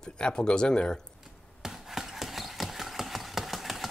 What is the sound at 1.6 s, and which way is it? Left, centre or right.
Engine, centre.